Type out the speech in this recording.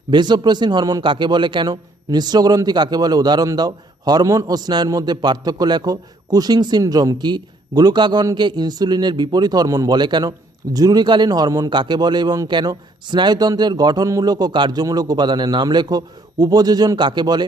Vasopressin hormone কাকে বলে, কেন? মিশ্রগ্রন্থি কাকে বলে, উদাহরণ দাও। হরমোন ও স্নায়ুর মধ্যে পার্থক্য লেখো। কুশিং সিনড্রোম কি? গ্লুকাগনকে ইনসুলিনের বিপরীত হরমোন বলে কেন? জরুরিকালীন হরমোন কাকে বলে এবং কেন? স্নায়ুতন্ত্রের গঠনমূলক ও কার্যমূলক উপাদানের নাম লেখো। উপযোজন কাকে বলে?